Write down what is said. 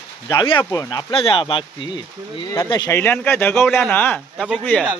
जाऊया आपण आपला जा बागती. आता शैल्यान काय धगवल्या ना, त्या बघूया.